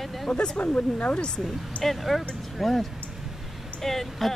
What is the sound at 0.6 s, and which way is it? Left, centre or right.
Speech, left.